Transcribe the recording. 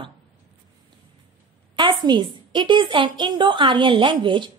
Assamese. It is an Indo-Aryan language.